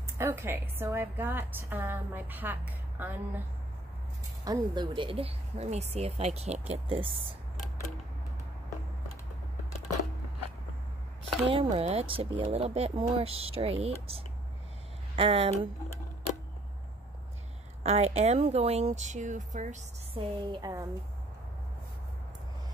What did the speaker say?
Okay, so I've got my pack unloaded. Let me see if I can't get this camera to be a little bit more straight. I am going to first say